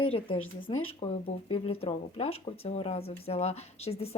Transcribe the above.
Теж зі знижкою був, півлітрову пляшку цього разу взяла. 60.